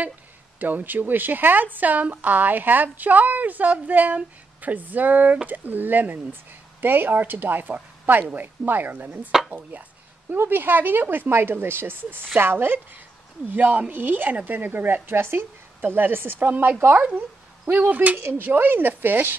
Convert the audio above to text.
Don't you wish you had some? I have jars of them. Preserved lemons. They are to die for. By the way, Meyer lemons. Oh, yes. We will be having it with my delicious salad. Yummy, and a vinaigrette dressing. The lettuce is from my garden. We will be enjoying the fish.